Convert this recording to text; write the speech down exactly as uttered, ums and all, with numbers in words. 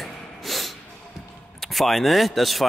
Fajny, też fajny.